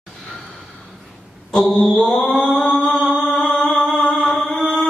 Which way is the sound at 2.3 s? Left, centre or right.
Centre.